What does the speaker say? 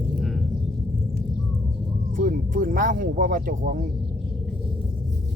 อืม ฟื้นมาหูบ่ว่าเจ้าของ